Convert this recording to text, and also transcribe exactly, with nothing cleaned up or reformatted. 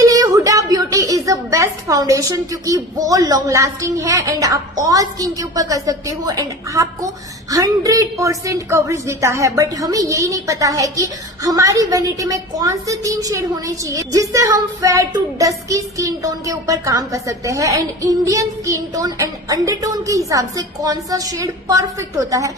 लिए Huda Beauty is the best foundation क्योंकि वो लॉन्ग लास्टिंग है एंड आप ऑल स्किन के ऊपर कर सकते हो एंड आपको hundred percent coverage देता है। बट हमें यही नहीं पता है कि हमारी वैनिटी में कौन से तीन शेड होने चाहिए जिससे हम fair to dusky skin tone के ऊपर काम कर सकते हैं and Indian skin tone and undertone के हिसाब से कौन सा शेड परफेक्ट होता है।